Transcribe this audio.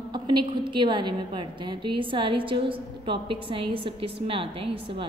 अपने खुद के बारे में पढ़ते हैं। तो ये सारी जो टॉपिक्स हैं ये सब किस में आते हैं, ये सब।